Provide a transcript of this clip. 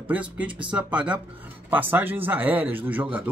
Preço, porque a gente precisa pagar passagens aéreas dos jogadores.